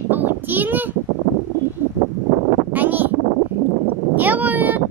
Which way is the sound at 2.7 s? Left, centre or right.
Right.